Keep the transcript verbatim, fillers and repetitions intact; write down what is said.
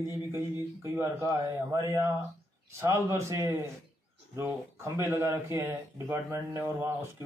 लिए भी कई कई बार कहा है। हमारे यहाँ साल भर से जो खंबे लगा रखे हैं डिपार्टमेंट ने और वहाँ उसके।